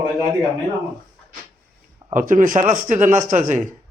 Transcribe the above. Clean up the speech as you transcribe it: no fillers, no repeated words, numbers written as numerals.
सोडायचा अधिकार नाही ना आम्हाला. अहो, तुम्ही सर्रास तिथं नसताच आहे.